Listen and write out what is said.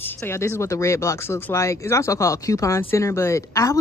So y'all, this is what the Redbox looks like. It's also called Coupon Center, but I